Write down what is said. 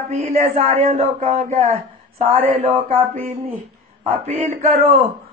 Appeal ہے سارے لوکاں اگے، سارے لوک اپیل نہیں، اپیل کرو۔